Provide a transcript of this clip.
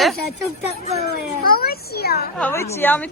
Çok tatlı ya. Hava içiyor. Hava içi ya.